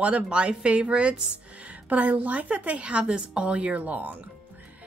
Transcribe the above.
One of my favorites, but I like that they have this all year long.